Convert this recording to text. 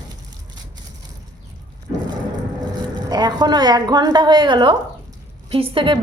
এখনও 1 ঘন্টা হয়ে গেল ফ্রিজ থেকে।